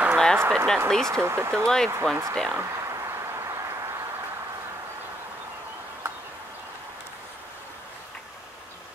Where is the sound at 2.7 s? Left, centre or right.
Right.